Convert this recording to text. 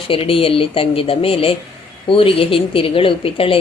ಶಿರಡಿಯಲ್ಲಿ ತಂಗಿದ ಮೇಲೆ ಊರಿಗೆ ಹಿಂತಿರುಗಲು ಪಿತಳೆ.